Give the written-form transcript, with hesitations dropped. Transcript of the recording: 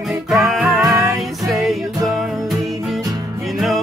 Me cry. You say you're gonna leave me, you know.